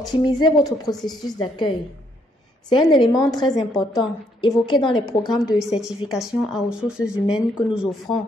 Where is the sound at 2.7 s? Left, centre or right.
Centre.